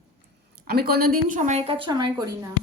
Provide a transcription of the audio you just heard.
আমি কোনোদিন সময়ের কাজ সময় করি না।